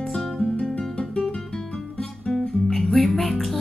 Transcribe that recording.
And we make